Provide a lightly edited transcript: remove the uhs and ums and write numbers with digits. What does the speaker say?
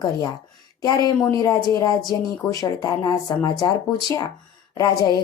કર્યા. ત્યારે મુનિરાજે રાજ્યની કુશળતાના સમાચાર પૂછ્યા. રાજાએ